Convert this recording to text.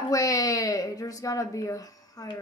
Wait, there's gotta be a higher.